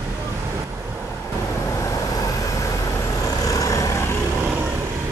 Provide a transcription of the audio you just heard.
(no speech)